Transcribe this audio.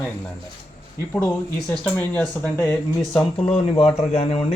అయిందండి. ఇప్పుడు ఈ సిస్టమ్ ఏం చేస్తుందంటే మీ సంపులోని వాటర్ కానివ్వండి.